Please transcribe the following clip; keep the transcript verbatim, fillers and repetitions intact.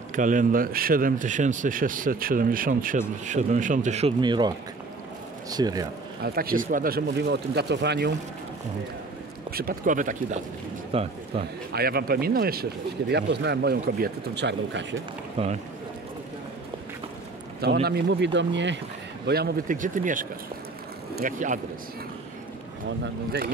Kalendarz siedem tysięcy sześćset siedemdziesiąty siódmy rok. Syria. Ale tak się składa, że mówimy o tym datowaniu. Przypadkowe takie daty. Tak, tak. A ja wam powiem inną jeszcze rzecz. Kiedy ja poznałem moją kobietę, tą czarną Kasię, Tak. to ona mi mówi do mnie, bo ja mówię, ty gdzie ty mieszkasz? Jaki adres? Ona, no,